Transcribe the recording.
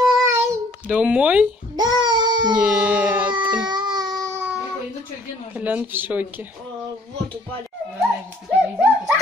Домой? Да. Нет. Колян в шоке. Вот упали.